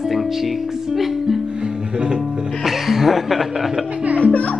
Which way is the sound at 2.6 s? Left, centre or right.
Centre.